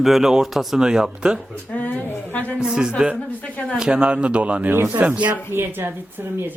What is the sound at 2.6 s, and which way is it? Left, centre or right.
A man's voice, centre.